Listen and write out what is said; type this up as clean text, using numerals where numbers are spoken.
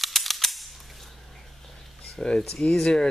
So it's easier